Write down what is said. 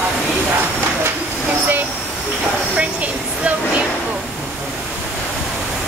You can see printing is so beautiful.